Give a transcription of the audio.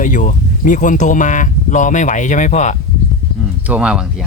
อยู่ มีคนโทรมารอไม่ไหวใช่ไหมพ่อ โทรมาบางเที่ยง